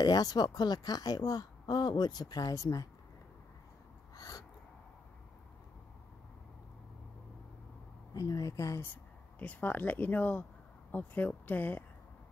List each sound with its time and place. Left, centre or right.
0.0 s speech: left
4.1 s a sound: left
8.1 s a woman's voice: left
9.4 s speech: left